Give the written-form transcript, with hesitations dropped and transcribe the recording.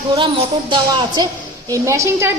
ঘোড়া মোটর দেওয়া আছে। এই মেশিনটার।